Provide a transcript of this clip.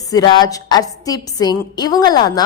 சிராஜ், அர்ஷ்தீப் சிங் இவங்கெல்லாம் தான்.